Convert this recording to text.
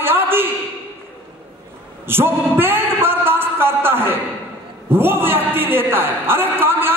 कामयाबी जो पेन बर्दाश्त करता है वो व्यक्ति लेता है। अरे कामयाबी।